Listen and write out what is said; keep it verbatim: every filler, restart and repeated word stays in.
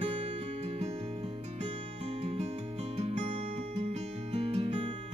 (no speech)